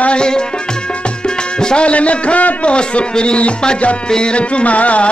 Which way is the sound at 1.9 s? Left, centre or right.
Left.